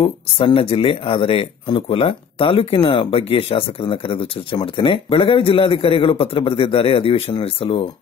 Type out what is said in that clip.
ಸಣ್ಣ ಜಿಲ್ಲೆ, ಆದರೆ ಅನುಕೂಲ. ತಾಲೂಕಿನ ಬಗ್ಗೆ ಶಾಸಕರನ್ನ ಕರೆದು ಚರ್ಚೆ ಮಾಡ್ತೇನೆ. ಬೆಳಗಾವಿ ಜಿಲ್ಲಾಧಿಕಾರಿಗಳು ಪತ್ರ ಬರೆದಿದ್ದಾರೆ ಅಧಿವೇಶನ ನಡೆಸಲು.